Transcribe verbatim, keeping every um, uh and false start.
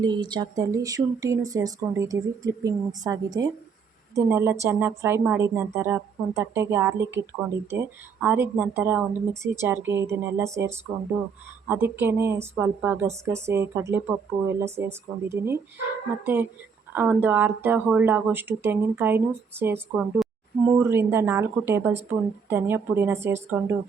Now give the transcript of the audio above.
ಈ ಜಾಗದಲ್ಲಿ ಶುಂಠಿನೂ ಸೇರಿಸ್ಕೊಂಡಿದ್ದೀವಿ, clipping mix ಆಗಿದೆ. ಇದನ್ನೆಲ್ಲ ಚೆನ್ನಾಗಿ ಫ್ರೈ ಮಾಡಿದ ನಂತರ ಒಂದು ತಟ್ಟೆಗೆ ಆರ್ಲಿಕ್ಕೆ ಇಟ್ಕೊಂಡಿದ್ದೆ. ಆರಿದ ನಂತರ ಒಂದು ಮಿಕ್ಸಿ ಜಾರ್ಗೆ ಇದನ್ನೆಲ್ಲ ಸೇರಿಸ್ಕೊಂಡು ಅದಕ್ಕೇ ಸ್ವಲ್ಪ ಗಸಗಸೆ, ಕಡಲೆಪಪ್ಪು ಎಲ್ಲ ಸೇರಿಸ್ಕೊಂಡಿದ್ದೀನಿ. ಮತ್ತು ಒಂದು ಅರ್ಧ ಹೋಳಾಗೋಷ್ಟು ತೆಂಗಿನಕಾಯಿನೂ ಸೇರಿಸ್ಕೊಂಡು ಮೂರರಿಂದ ನಾಲ್ಕು ಟೇಬಲ್ ಸ್ಪೂನ್ ಧನಿಯಾ ಪುಡಿನ ಸೇರಿಸ್ಕೊಂಡು.